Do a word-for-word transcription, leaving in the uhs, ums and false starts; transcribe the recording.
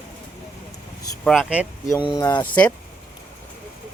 Sprocket, yung ah, set.